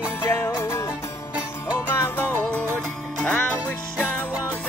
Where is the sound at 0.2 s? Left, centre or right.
Left.